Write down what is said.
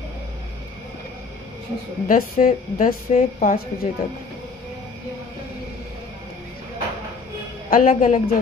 10 से 5 बजे तक अलग अलग जगह।